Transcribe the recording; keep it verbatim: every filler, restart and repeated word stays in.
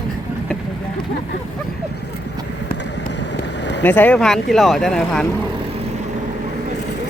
ในใช้พันที่หล่อจ้ะนายพัน